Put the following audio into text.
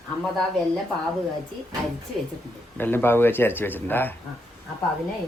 അമ്മ ദാ വെല്ലം പാവ് കാച്ചി അരിച്ച് വെച്ചിട്ടുണ്ട്. വെല്ലം പാവ് കാച്ചി അരച്ച് വെച്ചിട്ടുണ്ടാ? ആ, അപ്പൊ അതിനെ.